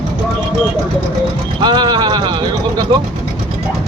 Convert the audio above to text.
হ্যাঁ হ্যাঁ হ্যাঁ হ্যাঁ, এরকম দেখো।